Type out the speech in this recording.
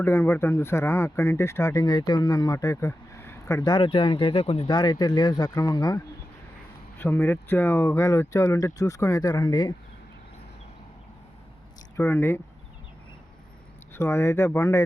Road కనబడుతుంది చూసారా, అక్కడ నుండి స్టార్టింగ్ అయితే ఉందన్నమాట. ఇక్కడ దారి వచ్చేదానికి అయితే కొంచెం దారి అయితే లేదు సక్రమంగా. సో మీరు ఒకవేళ వచ్చే వాళ్ళు ఉంటే చూసుకొని అయితే రండి. చూడండి, సో అదైతే బండ.